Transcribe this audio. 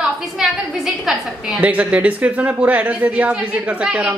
Office में आकर visit कर सकते हैं। देख सकते हैं डिस्क्रिप्शन में पूरा एड्रेस दे दिया, आप विजिट कर सकते हैं।